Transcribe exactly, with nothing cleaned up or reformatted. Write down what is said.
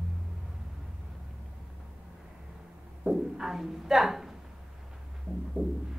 앉다.